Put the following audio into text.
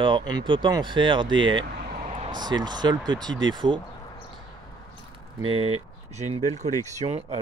Alors, on ne peut pas en faire des haies, c'est le seul petit défaut. Mais j'ai une belle collection.